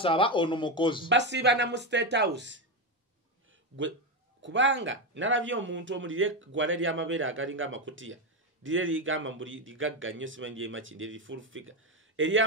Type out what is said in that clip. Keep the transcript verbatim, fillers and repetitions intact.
Saba ono mukozi. Basiibana mu State House. Gwe kubanga nalabye omuntu omu liri eggwala ly'amabeere agalinga amakutiya, lire ligamba mbu ligagga nnyo, simanyi lyemakindi, eri full figure.